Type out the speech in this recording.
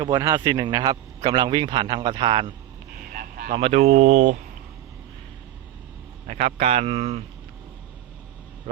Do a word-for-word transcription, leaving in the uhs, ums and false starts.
ขบวน ห้าสี่หนึ่ง นะครับกำลังวิ่งผ่านทางประธาน เรามาดู นะครับการ